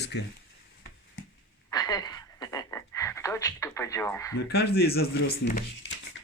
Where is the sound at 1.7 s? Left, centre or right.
Centre.